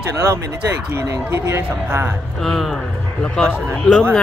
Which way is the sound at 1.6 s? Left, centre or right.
Right.